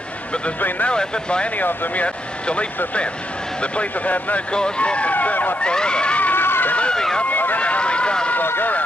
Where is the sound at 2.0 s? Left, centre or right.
Left.